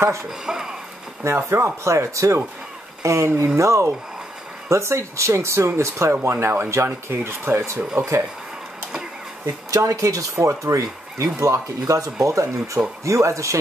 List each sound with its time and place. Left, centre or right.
0.5 s a sound: centre
1.3 s speech: right
9.7 s speech: right